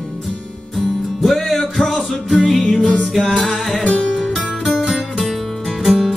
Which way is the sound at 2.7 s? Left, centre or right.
Centre.